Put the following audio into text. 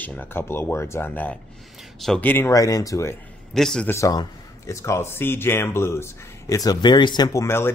A couple of words on that. So getting right into it, this is the song. It's called CJAM Blues. It's a very simple melody.